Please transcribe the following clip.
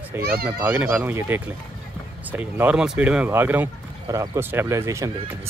सही, अब मैं भागने वाला हूँ, ये देख लें। सही है, नॉर्मल स्पीड में भाग रहा हूँ और आपको स्टेबलाइजेशन देख लें।